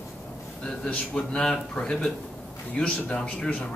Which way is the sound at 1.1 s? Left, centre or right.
Centre.